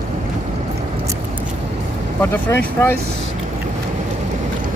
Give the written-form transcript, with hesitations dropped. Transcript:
But the French fries.